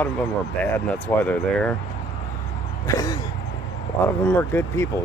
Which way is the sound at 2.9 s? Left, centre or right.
Centre.